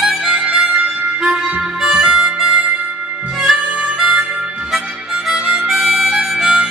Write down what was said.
(no speech)